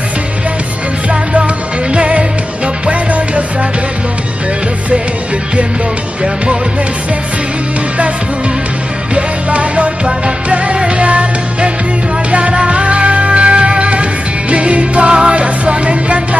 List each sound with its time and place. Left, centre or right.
1.3 s music: right
9.1 s music: right